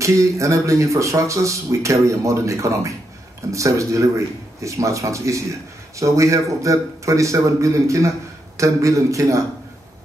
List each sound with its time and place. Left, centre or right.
0.0 s speech: right